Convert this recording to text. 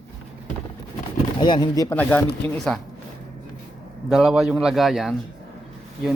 Ayan, hindi pa nagamit yung isa. Dalawa yung lagayan. Yung